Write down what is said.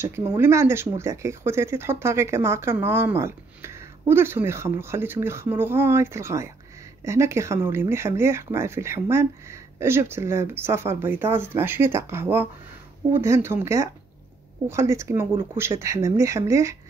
كيما نقول ما عندهاش moule تاع كيك خواتاتي تحطها غير كيما هكا normal. ودرتهم يخمروا، خليتهم يخمروا غاية الغاية. هنا كيخمروا لي مليح مليح كما عارفين الحمان. جبت الصفار البيضاء، زدت مع شوية تاع قهوة ودهنتهم كاع، وخليت كيما نقولوا كوشة تحمى مليح مليح.